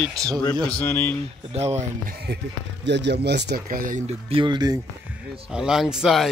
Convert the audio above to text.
Representing that one, Jaja Master Kaya in the building, alongside.